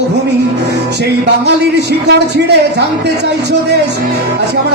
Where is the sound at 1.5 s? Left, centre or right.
Right.